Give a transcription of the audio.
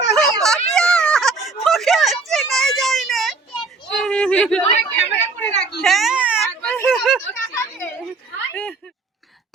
পাপিয়া, তোকে হচ্ছে নাই যায় না। হ্যাঁ।